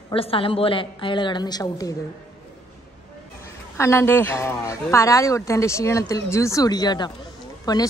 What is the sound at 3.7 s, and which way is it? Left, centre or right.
Speech, centre.